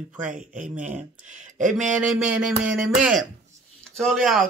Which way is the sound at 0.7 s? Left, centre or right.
Right.